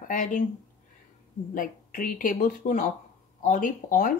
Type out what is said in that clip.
Adding like 3 tablespoons of olive oil.